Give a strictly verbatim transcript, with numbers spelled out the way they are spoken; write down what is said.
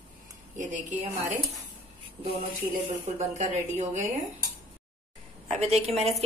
ये देखिए हमारे दोनों चीले बिल्कुल बनकर रेडी हो गए हैं। अभी देखिए मैंने इसके।